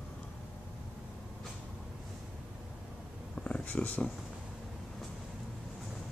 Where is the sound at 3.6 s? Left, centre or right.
Left.